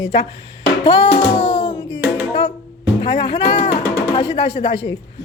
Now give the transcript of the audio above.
시작. 덩기덕. 다시 하나, 다시 다시 다시.